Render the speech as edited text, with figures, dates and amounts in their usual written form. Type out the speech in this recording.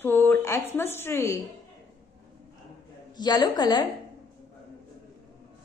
For Xmas tree. Yellow color.